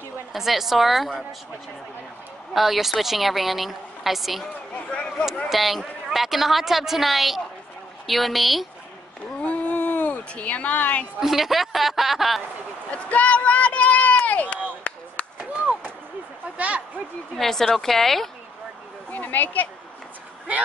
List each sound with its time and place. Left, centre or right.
0.3 s speech: centre
2.5 s speech: centre
4.7 s a sound: left
5.5 s speech: centre
9.4 s a sound: left
10.3 s speech: left
11.1 s speech: centre
12.9 s speech: left
14.8 s chop: left
16.5 s speech: right
17.4 s speech: centre
19.0 s speech: left